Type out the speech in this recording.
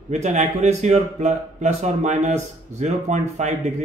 With an accuracy of plus or minus 0.5 degree.